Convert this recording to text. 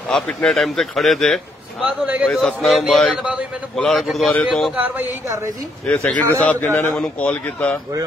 आप इतने टाइम से खड़े थे। भाई सतनाम भाई, मलाड़ गुरुद्वारे तो। कार्रवाई यही कर रहे सी। ये सेक्रेटरी साहब जिन्होंने मैंने कॉल किया।